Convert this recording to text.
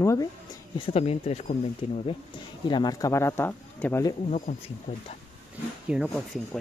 Y esta también 3,29. Y la marca barata te vale 1,50 y 1,50.